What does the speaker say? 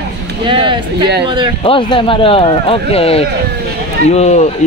Yes, stepmother. Oh, stepmother. Okay. You.